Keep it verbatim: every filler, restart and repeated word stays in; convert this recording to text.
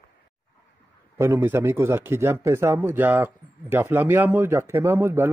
Bueno, mis amigos, aquí ya empezamos, ya, ya flameamos, ya quemamos. Vean.